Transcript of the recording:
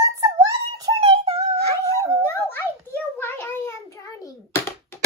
It's a water tornado! I have no idea why I am drowning.